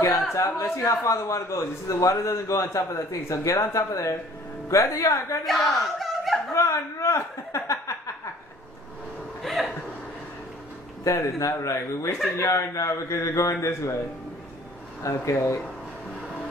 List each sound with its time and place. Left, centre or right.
0.3 s a man's voice: left
5.4 s speech: centre
6.5 s a sound: left
9.5 s a sound: centre
11.1 s a man's voice: left
15.0 s a man's voice: left